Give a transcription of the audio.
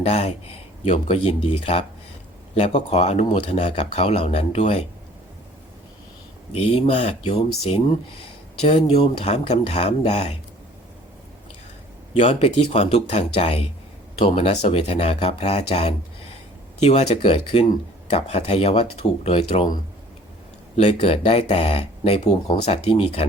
ได้ โยมก็ยินดีครับ แล้วก็ขออนุโมทนากับเขาเหล่านั้นด้วย ดีมากโยมศิลป์เชิญโยมถามคำถามได้ ย้อนไปที่ความทุกข์ทางใจ โทมนัสเวทนาครับพระอาจารย์ ที่ว่าจะเกิดขึ้นกับหทัยวัตถุโดยตรง เลยเกิดได้แต่ในภูมิของสัตว์ที่มีขันธ์